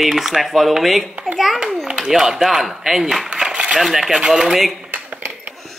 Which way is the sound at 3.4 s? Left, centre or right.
Centre.